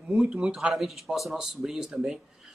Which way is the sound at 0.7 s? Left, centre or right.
Centre.